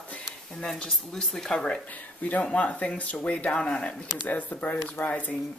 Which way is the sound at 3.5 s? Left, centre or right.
Centre.